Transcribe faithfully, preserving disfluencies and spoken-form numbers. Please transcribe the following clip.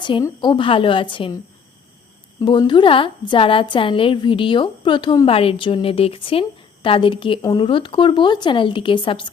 আছেন ও ভালো আছেন। বন্ধুরা, যারা চ্যানেলের ভিডিও প্রথমবারের জন্য দেখছেন, তাদেরকে অনুরোধ করব চ্যানেলটিকে সাবস্ক্রাইব।